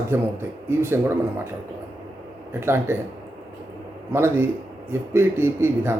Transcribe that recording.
సాధ్యమవుతాయి? ఈ విషయం కూడా మనం మాట్లాడుకోవాలి. ఎట్లా అంటే మనది FPTP విధానం.